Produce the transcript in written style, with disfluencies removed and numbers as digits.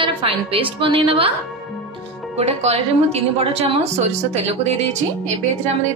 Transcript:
Fine paste ବନେଇ ନେବା। ଗୋଟେ କଡ଼େଇରେ ମୁଁ 3 ବଡ଼ ଚାମଚ ସୋରିଷ ତେଲକୁ ଦେଇଦେଇଛି। ଏବେ ଏଥିରେ ଆମେ।